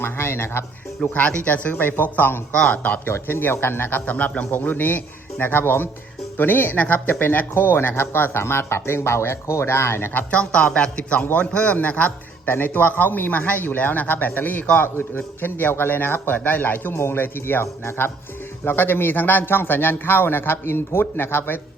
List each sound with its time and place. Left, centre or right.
0.0 s speech: left
1.1 s a man's voice: left
2.5 s a man's voice: centre
3.1 s a man's voice: left
4.0 s a man's voice: left
10.3 s a man's voice: centre
16.9 s a man's voice: left